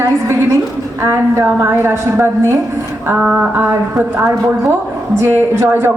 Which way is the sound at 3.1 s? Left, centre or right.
Centre.